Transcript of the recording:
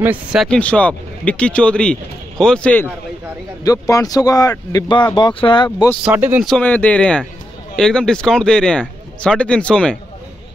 में second shop Vicky Chaudhary wholesale, जो 500 का डिब्बा बॉक्स है वो 350 में दे रहे हैं, एकदम डिस्काउंट दे रहे हैं 350 में।